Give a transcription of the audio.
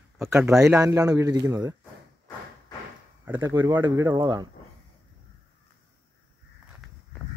പക്ക dry ലാൻഡിലാണ് വീടിരിക്കുന്നത്. അടുത്തൊക്കെ ഒരുപാട് വീടുള്ളതാണ്.